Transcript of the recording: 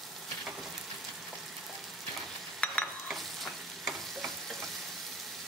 (no speech)